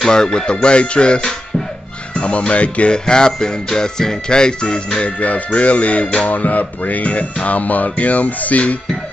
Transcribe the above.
Flirt with the waitress. I'ma make it happen just in case these niggas really wanna bring it. I'm an MC.